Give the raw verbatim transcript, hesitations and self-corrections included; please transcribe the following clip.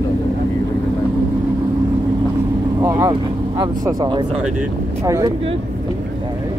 Oh, I'm, I'm so sorry. I'm sorry, dude. Are you good?